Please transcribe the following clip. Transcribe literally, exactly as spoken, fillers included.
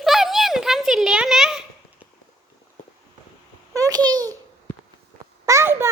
ว่าเนี่ยหนูทำเสร็จแล้วนะ โอเค bye bye.